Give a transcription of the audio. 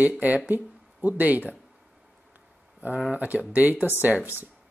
App, o Data. Aqui, ó, Data Service.